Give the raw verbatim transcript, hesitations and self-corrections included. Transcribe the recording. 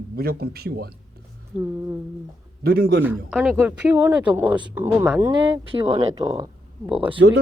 무조건 피원. 음. 느린 거는요. 아니 그 피원에도 뭐, 뭐 많네. 피원에도 뭐가.